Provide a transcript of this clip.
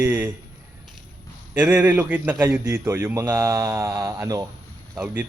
I-relocate na kayo dito, yung mga ano, tawag dito.